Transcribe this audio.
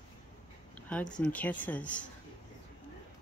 Hugs and kisses.